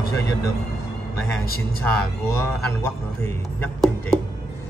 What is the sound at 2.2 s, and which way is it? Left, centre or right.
A man's voice, centre.